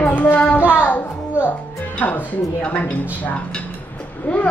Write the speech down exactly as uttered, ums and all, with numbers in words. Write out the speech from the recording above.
妈妈，太好吃了。太好吃，你也要慢点吃啊。嗯。